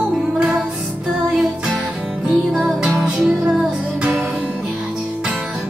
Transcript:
Растаять, дни на ночи разменять.